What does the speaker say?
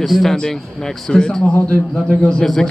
Is standing next to Te it samochody, dlatego że is the